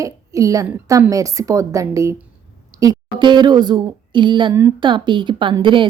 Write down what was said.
ఇల్లంతా మెరిసిపోద్దండి. ఒకే రోజు ఇల్లంతా పీకి పందిరే.